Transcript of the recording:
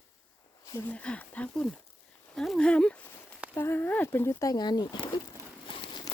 เบิ่งเลยค่ะ ทางพุ้น งามงาม ป๊าด เป็นอยู่ใต้งานี่